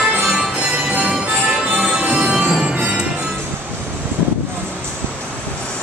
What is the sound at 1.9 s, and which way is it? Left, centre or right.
Music, right.